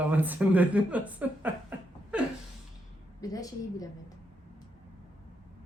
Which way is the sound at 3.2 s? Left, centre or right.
Centre.